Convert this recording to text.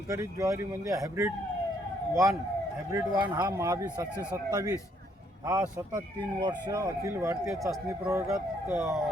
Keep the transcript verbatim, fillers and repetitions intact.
संकरित ज्वारी म्हणजे हायब्रीड वाण. हायब्रीड वाण हा महाबी सातशे सत्तावीस हा सतत तीन वर्ष अखिल भारतीय चाचणी प्रयोगात.